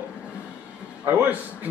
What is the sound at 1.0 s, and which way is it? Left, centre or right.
Speech, right.